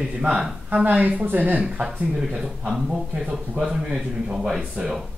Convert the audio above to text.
지만 하나의 소재는 같은 글을 계속 반복해서 부가 설명해 주는 경우가 있어요.